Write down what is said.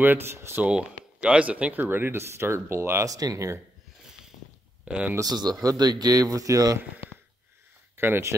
It. So guys, I think we're ready to start blasting here. And this is the hood they gave with you. Kind of